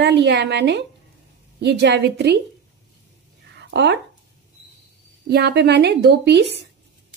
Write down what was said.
लिया है मैंने ये जावित्री, और यहाँ पे मैंने 2 पीस।